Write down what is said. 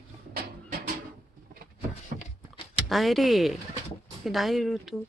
나엘이, 나엘이도.